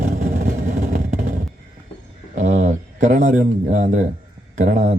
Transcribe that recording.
ಕರಣ್ ಆರ್ಯನ್, ಅಂದರೆ ಕರಣ.